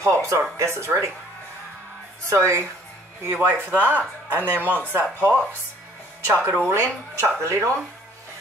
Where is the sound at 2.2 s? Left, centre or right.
Right.